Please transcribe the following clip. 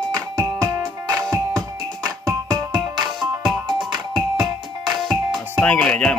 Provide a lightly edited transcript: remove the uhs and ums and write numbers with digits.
စတိုင်ကလေးကြ။